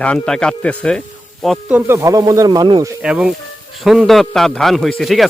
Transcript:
ধানটা কাটতেছে। অত্যন্ত ভালো মনের মানুষ এবং সুন্দর তার ধান হয়েছে, ঠিক আছে।